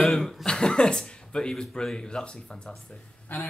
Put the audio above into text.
But he was brilliant. He was absolutely fantastic. And